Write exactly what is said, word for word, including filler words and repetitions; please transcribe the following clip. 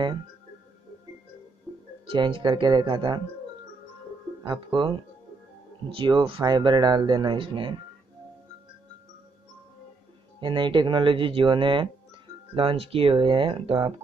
Change करके देखा था। आपको जियो फाइबर डाल देना इसमें। ये नई टेक्नोलॉजी जियो ने लॉन्च की हुई है, तो आपको।